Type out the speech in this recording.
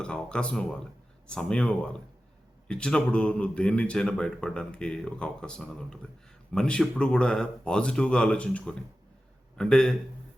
ఒక అవకాశం ఇవ్వాలి, సమయం ఇవ్వాలి. ఇచ్చినప్పుడు నువ్వు దేని నుంచి అయినా బయటపడడానికి ఒక అవకాశం అనేది ఉంటుంది. మనిషి ఎప్పుడు కూడా పాజిటివ్గా ఆలోచించుకొని, అంటే.